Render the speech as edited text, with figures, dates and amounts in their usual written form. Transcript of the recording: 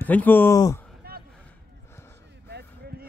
Zdeňku!